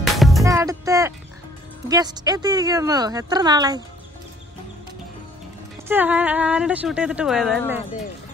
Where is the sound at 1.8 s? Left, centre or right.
Centre.